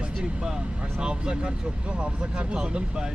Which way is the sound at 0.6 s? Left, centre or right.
Right.